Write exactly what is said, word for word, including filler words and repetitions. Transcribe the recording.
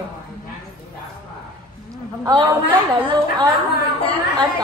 Ôm cái đựng luôn, ôm. Ôm.